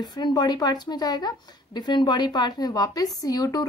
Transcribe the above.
Different body parts में जाएगा, different body parts में वापस CO2।